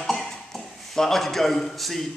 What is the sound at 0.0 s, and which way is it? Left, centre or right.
A man's voice, centre.